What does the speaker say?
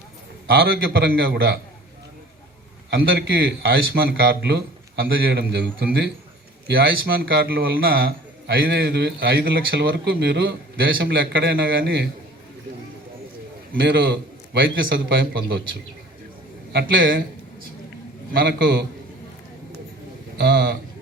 ఆరోగ్యపరంగా కూడా అందరికీ ఆయుష్మాన్ కార్డులు అందజేయడం జరుగుతుంది. ఈ ఆయుష్మాన్ కార్డుల వలన 5 లక్షల వరకు మీరు దేశంలో ఎక్కడైనా కానీ మీరు వైద్య సదుపాయం పొందవచ్చు. అట్లే మనకు.